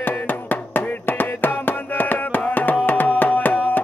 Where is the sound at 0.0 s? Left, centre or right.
Left.